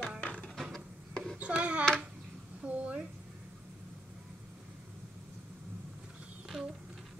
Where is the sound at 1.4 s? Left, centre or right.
Right.